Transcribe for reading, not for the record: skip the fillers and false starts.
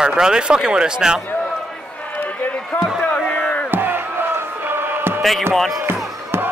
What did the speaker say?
Bro, they fucking with us now. We're getting cooked out here. Thank you, Juan.